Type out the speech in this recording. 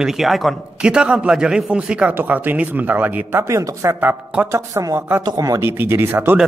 Memiliki ikon. Kita akan pelajari fungsi kartu-kartu ini sebentar lagi. Tapi untuk setup, kocok semua kartu komoditi jadi satu dan